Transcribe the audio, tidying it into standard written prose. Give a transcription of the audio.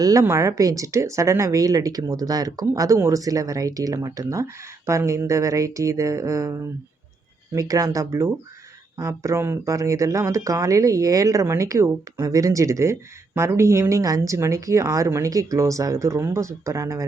நல்ல மழை பெஞ்சிட்டு சடனாக வெயில் அடிக்கும் போது தான் இருக்கும். அதுவும் ஒரு சில வெரைட்டியில் மட்டும்தான். பாருங்கள், இந்த வெரைட்டி இது மிக்ராந்தா ப்ளூ. அப்புறம் பாருங்கள், இதெல்லாம் வந்து காலையில் 7:30 மணிக்கு விரிஞ்சிடுது. மறுபடியும் ஈவினிங் 5 மணிக்கு 6 மணிக்கு க்ளோஸ் ஆகுது. ரொம்ப சூப்பரான.